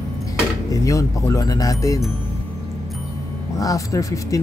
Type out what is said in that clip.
Then yun, pakuluan na natin. Mga after 15